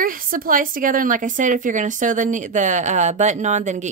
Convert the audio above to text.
Supplies together, and like I said, if you're going to sew the button on, then get